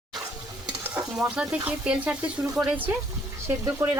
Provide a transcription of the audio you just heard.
মশলা থেকে তেল ছাড়তে শুরু করেছে। সেদ্ধ করে।